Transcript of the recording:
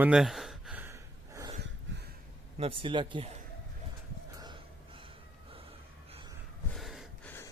Мене на всілякі.